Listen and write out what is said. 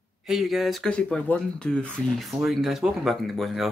Hey you guys, Chrissy Boy 1234, and guys, welcome back in the boys and girls.